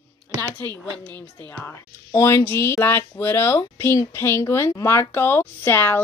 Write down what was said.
And I'll tell you what names they are. Orangey, Black Widow, Pink Penguin, Marco, Sally.